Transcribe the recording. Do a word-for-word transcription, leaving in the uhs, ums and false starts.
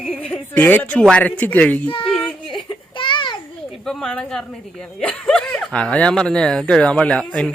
തേച്ചു വരച്ച് കഴുകി. ഇപ്പൊ മണം കാരണിരിക്കുകയാണ്. അതാ ഞാൻ പറഞ്ഞ, കഴുകാൻ പാടില്ല.